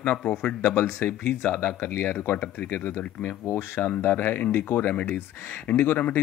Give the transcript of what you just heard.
अपना profit double से भी ज़्यादा कर लिया है क्वार्टर 3 के रिजल्ट में, वो शानदार है। Indigo remedies.